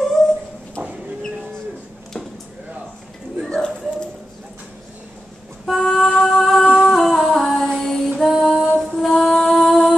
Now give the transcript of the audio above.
We love them. By the flood.